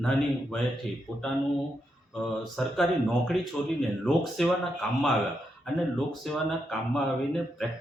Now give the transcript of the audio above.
નાની વયથી પોતાનું સરકારી નોકરી છોડીને લોકસેવાના કામમાં આવ્યા અને લોકસેવાના કામમાં આવીને.